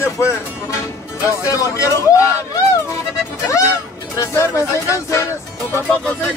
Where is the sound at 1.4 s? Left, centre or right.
Left.